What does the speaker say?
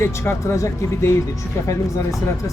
Çıkartılacak gibi değildi. Çünkü Efendimiz Aleyhisselatü